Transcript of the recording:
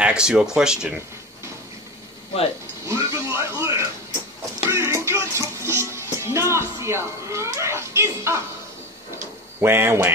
Ask you a question. What? Live and let live. Being good to Nausea is up. Wah wah.